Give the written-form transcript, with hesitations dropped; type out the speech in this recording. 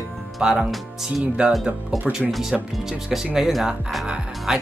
Parang seeing the opportunity sa blue chips. Kasi ngayon ha, I